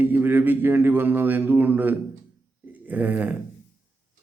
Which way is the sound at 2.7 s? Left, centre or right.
Centre.